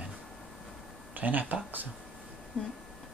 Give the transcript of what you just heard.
Ça a un impact, ça.